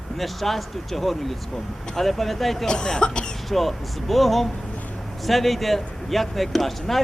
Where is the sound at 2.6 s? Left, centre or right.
Left.